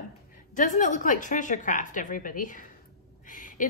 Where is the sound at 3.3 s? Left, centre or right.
Left.